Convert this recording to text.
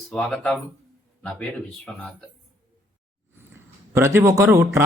స్వాగతం. నా పేరు విశ్వనాథ్. ప్రతి ఒక్కరూ.